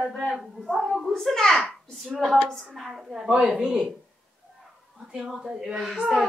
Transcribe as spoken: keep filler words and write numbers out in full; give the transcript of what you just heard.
Balaa ku guursan. Oo ma guursanaa? Bismillah, isku naxay. Hooyo, fiiri. Waqtiga waqti aad cibaadaystaan.